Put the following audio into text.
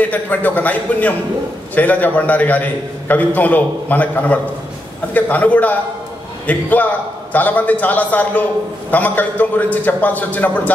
ఒక నైపుణ్యం శైలజ బండారి గారి కవిత్వంలో మనకు కనబడుతుంది. అందుకే తను కూడా ఎక్కువ చాలామంది చాలాసార్లు తమ కవిత్వం గురించి చెప్పాల్సి వచ్చినప్పుడు.